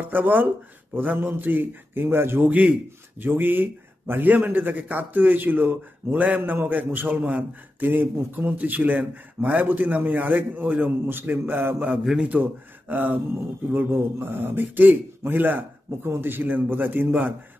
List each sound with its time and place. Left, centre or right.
0.0 s a man's voice: right
2.4 s a man's voice: right
3.2 s a man's voice: right
7.9 s a man's voice: right
11.1 s speech: right
11.9 s a man's voice: centre
12.4 s a man's voice: right
13.7 s a man's voice: right